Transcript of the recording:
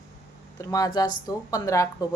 तर माझा असतो 15 ऑक्टोबर.